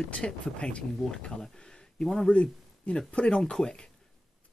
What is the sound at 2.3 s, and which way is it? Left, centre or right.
Speech, left.